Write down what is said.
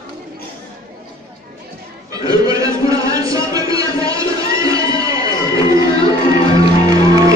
Everybody, let's put our hands up in the air for all the choreographers.